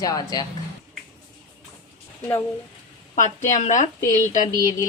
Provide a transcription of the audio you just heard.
যাওয়া যাক। পাত্রে আমরা তেলটা দিয়ে দিলাম।